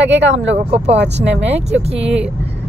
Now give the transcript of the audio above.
लगेगा हम लोगों को पहुंचने में, क्योंकि।